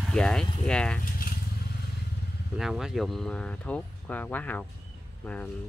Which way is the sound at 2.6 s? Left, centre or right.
Centre.